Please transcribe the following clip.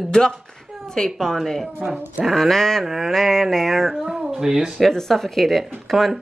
Duct tape on it. Please. We have to suffocate it. Come on.